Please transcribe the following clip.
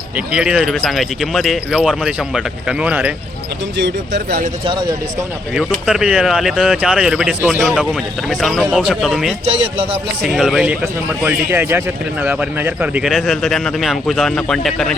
41,000 रुपये सांगायची किंमत आहे. व्यवहारमध्ये 100% कमी होणार आहे. तुमचे युट्यूब तर्फे आले तर 4000 डिस्काउंट आपल्याकडे. युट्यूब तर्फे जर आले तर 4000 रुपये डिस्काउंट देऊन टाकू. म्हणजे तर मित्रांनो, पाहू शकता तुम्ही. इच्छा घेतला तर आपल्या सिंगल बैल एकच नंबर क्वालिटीचे आहे. ज्या शेतकऱ्यांना, व्यापाऱ्यांना जर खरेदी करायची असेल तर त्यांना तुम्ही अंकुशदादांना कॉन्टॅक्ट करण्याची.